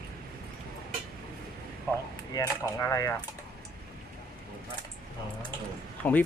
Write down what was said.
ของเรียนของอะไรอ่ะ ของพี่